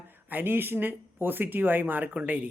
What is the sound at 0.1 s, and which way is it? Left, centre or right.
Speech, right.